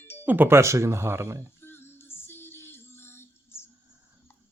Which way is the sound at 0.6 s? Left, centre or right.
Right.